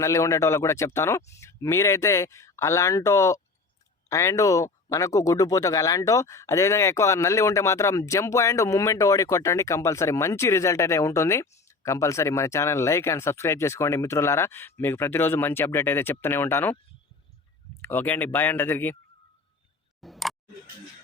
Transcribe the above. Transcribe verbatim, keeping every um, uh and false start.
నల్లి ఉండేటోళ్ళకు కూడా చెప్తాను. మీరైతే అలాంటో అండ్ మనకు గుడ్డు పూతకు అలాంటో, అదేవిధంగా ఎక్కువ నల్లి ఉంటే మాత్రం jump and moment ఓడి కొట్టండి. కంపల్సరీ మంచి రిజల్ట్ అయితే ఉంటుంది. కంపల్సరీ మన channel like and subscribe చేసుకోండి మిత్రులారా. మీకు ప్రతిరోజు మంచి అప్డేట్ అయితే చెప్తూనే ఉంటాను. ఓకే అండి, బాయ్ అండి అందరికీ.